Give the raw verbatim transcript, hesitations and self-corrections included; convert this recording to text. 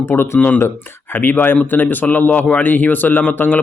ഓർമ്മപ്പെടുത്തുന്നുണ്ട്. ഹബീബായ മുത്തുനബി സല്ലല്ലാഹു അലൈഹി വസല്ലമ തങ്ങൾ.